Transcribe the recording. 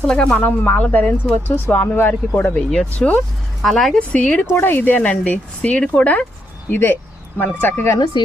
అసలుగా మనం మాల ధరించవచ్చు, స్వామివారికి కూడా వెయ్యొచ్చు. అలాగే సీడ్ కూడా ఇదేనండి, సీడ్ కూడా ఇదే మనకు చక్కగాను.